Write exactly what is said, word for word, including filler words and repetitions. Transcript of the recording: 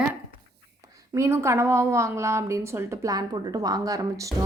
மீனும் கனவாவும் வாங்கலாம் அப்படின்னு சொல்லிட்டு பிளான் போட்டுட்டு வாங்க ஆரம்பிச்சிட்டோம்.